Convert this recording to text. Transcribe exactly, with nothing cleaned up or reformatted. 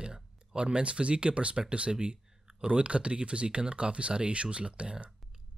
और men's physique के perspective से भी रोहित खत्री की फिजिक के अंदर काफ़ी सारे इश्यूज लगते हैं।